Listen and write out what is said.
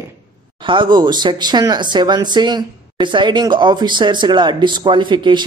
ಹಾಗೂ section 7C, presiding ಆಫೀಸರ್ಸ್ಗಳ disqualification.